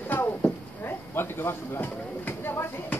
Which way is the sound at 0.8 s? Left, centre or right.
Left.